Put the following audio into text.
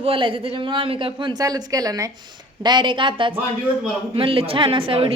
बोलायचं, त्याच्यामुळे आम्ही काय फोन चालूच केला नाही. डायरेक्ट आताच म्हणलं छान असा व्हिडिओ.